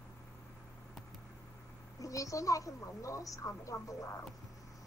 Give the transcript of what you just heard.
If you think I can win this, comment down below.